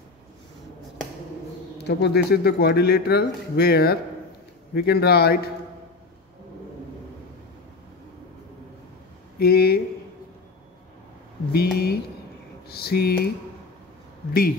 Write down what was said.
Suppose this is the quadrilateral where we can write A, B, C, D.